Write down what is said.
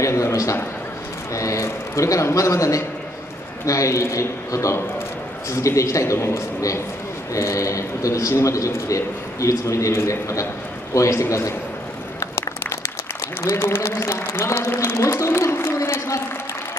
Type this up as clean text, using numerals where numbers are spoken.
りがとうございました。これからもまだまだね、長いこと続けていきたいと思いますので、本当に死ぬまでジョッキーでいるつもりでいるんで、また応援してください。おめでとうございました。熊沢ジョッキーにもう一度大きな拍手をお願いします。